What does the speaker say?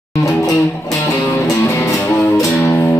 (no speech)